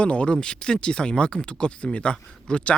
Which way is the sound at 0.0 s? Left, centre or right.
Centre.